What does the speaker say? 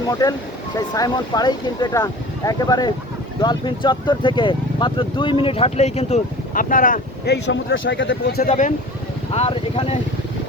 Motel, সেই Simon পাড়েই কিন্তু এটা একেবারে ডলফিন চত্বর থেকে মাত্র 2 মিনিট হাঁটলেই কিন্তু আপনারা এই সমুদ্র সৈকতে পৌঁছে যাবেন। আর এখানে